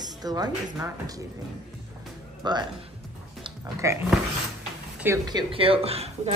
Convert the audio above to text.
The light is not giving, but okay. Cute, cute, cute. We got